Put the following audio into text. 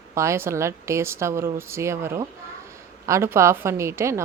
பாயசம் நல்லா டேஸ்ட்டாக வரும், ருசியாக வரும். அடுப்பு ஆஃப் பண்ணிவிட்டு.